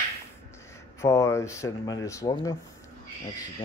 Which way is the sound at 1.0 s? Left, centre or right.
Centre.